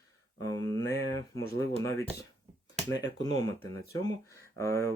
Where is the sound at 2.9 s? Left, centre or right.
Centre.